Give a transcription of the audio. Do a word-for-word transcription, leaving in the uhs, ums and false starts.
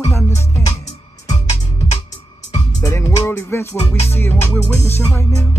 And understand that in world events, what we see and what we're witnessing right now,